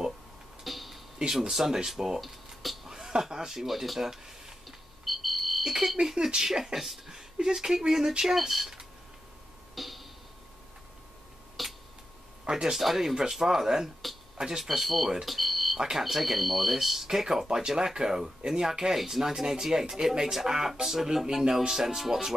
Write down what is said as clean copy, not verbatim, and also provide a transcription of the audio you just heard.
He's from the Sunday Sport. I see what I did there. He kicked me in the chest. He just kicked me in the chest. I didn't even press far then. I just pressed forward. I can't take any more of this. Kickoff by Jaleco in the arcades in 1988. It makes absolutely no sense whatsoever.